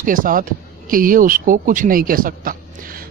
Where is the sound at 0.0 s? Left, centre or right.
Right.